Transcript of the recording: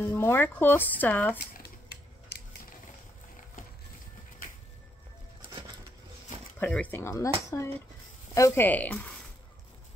More cool stuff. Put everything on this side. Okay.